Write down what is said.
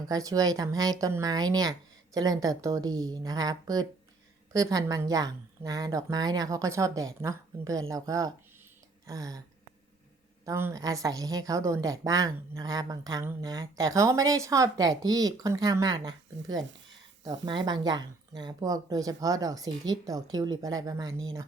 ก็ช่วยทำให้ต้นไม้เนี่ยเจริญเติบโตดีนะคะพืชพันธุ์บางอย่างนะดอกไม้เนี่ยเขาก็ชอบแดดเนาะเพื่อนๆเราก็ ต้องอาศัยให้เขาโดนแดดบ้างนะคะ บางครั้งนะแต่เขาก็ไม่ได้ชอบแดดที่ค่อนข้างมากนะเพื่อนๆ ดอกไม้บางอย่างนะพวกโดยเฉพาะดอกสีทิศดอกทิวลิปอะไรประมาณนี้เนาะ